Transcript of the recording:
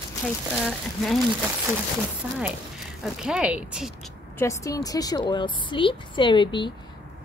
Paper, and then let's see what's inside. Okay, Justine Tissue Oil Sleep Therapy.